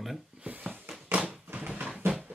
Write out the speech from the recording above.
On it.